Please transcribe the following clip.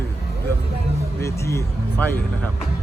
เรื่องเวทีไฟนะครับ